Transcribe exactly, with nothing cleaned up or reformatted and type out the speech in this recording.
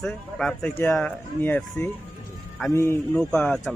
Club থেকে নিয়ে আসছি। আমি নৌকা চালক।